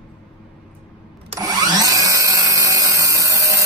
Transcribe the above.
(no speech)